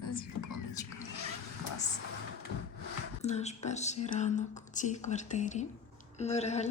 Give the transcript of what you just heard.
З віконечка. Клас. Наш перший ранок в цій квартирі. Ну, реально.